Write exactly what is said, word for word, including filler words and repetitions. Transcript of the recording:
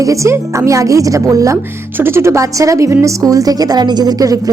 লেগেছে। আমি আগেই যেটা বললাম, ছোট ছোট বাচ্চারা বিভিন্ন স্কুল থেকে তারা নিজেদেরকে।